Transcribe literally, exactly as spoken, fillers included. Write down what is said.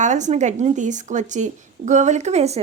కావలసిన గడ్డిని తీసుకువచ్చి గోవులకు వేసేవారు.